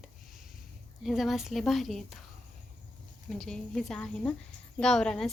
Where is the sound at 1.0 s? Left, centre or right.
Centre.